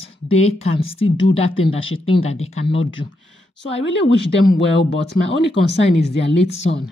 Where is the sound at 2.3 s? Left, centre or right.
Left.